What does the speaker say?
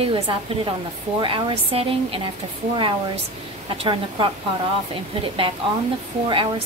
Do is I put it on the 4-hour setting, and after 4 hours, I turn the crock pot off and put it back on the 4-hour.